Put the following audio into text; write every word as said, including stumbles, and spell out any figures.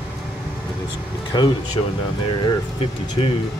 And this, the code is showing down there, error fifty-two.